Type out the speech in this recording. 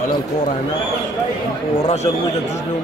على الكره هنا، والرجاء الوداد بجوج بهم.